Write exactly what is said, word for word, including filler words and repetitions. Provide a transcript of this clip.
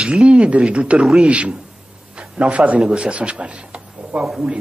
Líderes do terrorismo não fazem negociações com eles.